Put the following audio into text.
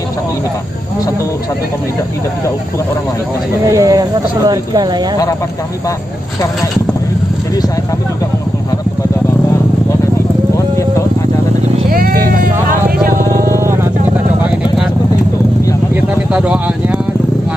Satu ini Pak, satu komunitas, tidak bukan orang lain. Iya, satu keluarga lah ya. Harapan kami Pak, karena ini, jadi kami juga mengharap kepada Bapak, mohon nanti, mohon tiap tahun acara nanti Nanti kita coba ini kan, kita minta doanya.